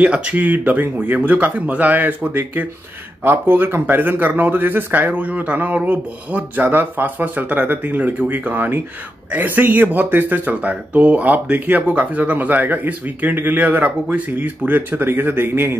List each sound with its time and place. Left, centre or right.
0.0 s speech: centre
0.5 s speech: right